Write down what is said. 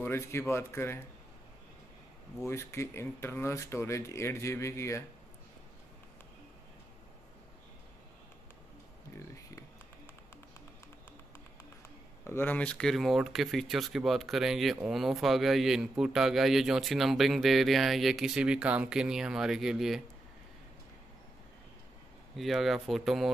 Storage की बात करें, वो इसकी internal storage 8 GB की है। ये देखिए, अगर हम इसके रिमोट के फीचर्स की बात करें, ये ऑन ऑफ आ गया, ये इनपुट आ गया, ये जो सी नंबरिंग दे रहे हैं ये किसी भी काम के नहीं है हमारे के लिए। ये आ गया फ़ोटो मोड।